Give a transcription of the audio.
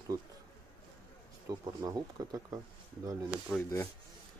Тут стопорна губка така, далі не пройде.